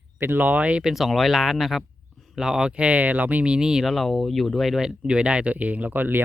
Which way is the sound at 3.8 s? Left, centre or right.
Centre.